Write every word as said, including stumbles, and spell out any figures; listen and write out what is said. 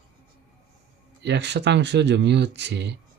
এক শতাংশ জমি হচ্ছে।